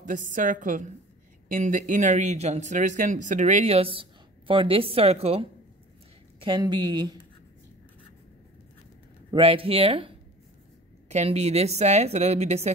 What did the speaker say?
The circle in the inner region. So the radius for this circle can be right here, can be this side. So that will be the